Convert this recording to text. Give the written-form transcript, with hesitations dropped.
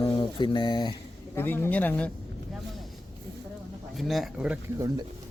പിന്നെ ഇതിങ്ങനെ അങ്ങ് പിന്നെ ഇവിടെ ഉണ്ട്.